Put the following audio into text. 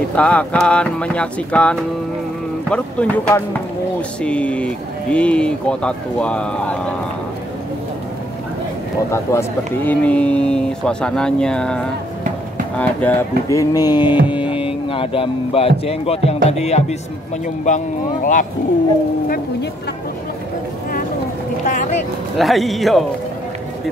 Kita akan menyaksikan pertunjukan musik di Kota Tua. Kota Tua seperti ini suasananya. Ada Bu Dening, ada Mbak Jenggot yang tadi habis menyumbang lagu. Kan bunyi plak plak plak anu ditarik. Lah iyo.